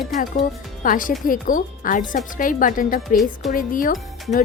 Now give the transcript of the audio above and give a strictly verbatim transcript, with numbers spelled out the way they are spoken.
থাকো, পাশে থেকো আর সাবস্ক্রাইব বাটনটা প্রেস করে দিও।